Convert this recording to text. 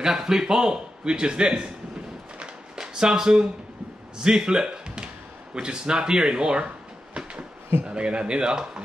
I got the flip phone, which is this Samsung Z Flip, which is not here anymore. Lalagyan natin dito.